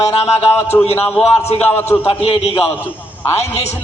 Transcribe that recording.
బైనామా కావచ్చు, ఇనాం ఓఆర్సీ కావచ్చు, 38E కావచ్చు, ఆయన చేసిన.